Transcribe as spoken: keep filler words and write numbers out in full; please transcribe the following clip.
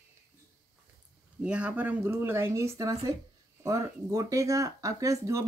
यहाँ पर हम ग्लू लगाएंगे इस तरह से। और गोटे का आपके पास जो।